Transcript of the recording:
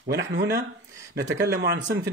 ونحن هنا نتكلم عن صنف.